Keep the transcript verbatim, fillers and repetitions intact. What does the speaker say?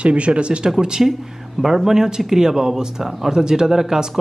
সেই বিষয়টা চেষ্টা করছি। ভার্ব মানে হচ্ছে ক্রিয়া বা অবস্থা, অর্থাৎ যেটা দ্বারা কাজ।